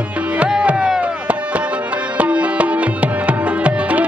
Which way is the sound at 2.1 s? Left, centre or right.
Right.